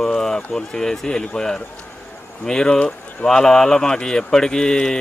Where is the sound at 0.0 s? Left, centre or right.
Centre.